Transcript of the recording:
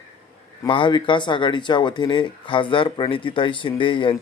महाविकास आघाडीच्या वतीने खासदार प्रणितीताई शिंदे.